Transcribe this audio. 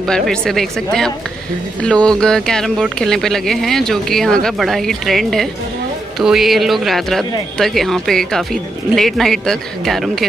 बार फिर से देख सकते हैं आप, लोग कैरम बोर्ड खेलने पे लगे हैं, जो कि यहाँ का बड़ा ही ट्रेंड है। तो ये लोग रात रात तक यहाँ पे काफ़ी लेट नाइट तक कैरम खेल।